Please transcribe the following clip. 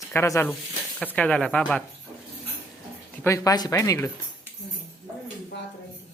करा चालू. कसं काय झाला पा भात? ती पाशी पाहिजे ना इकडं.